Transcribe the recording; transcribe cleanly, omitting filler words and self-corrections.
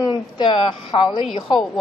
的好了以后。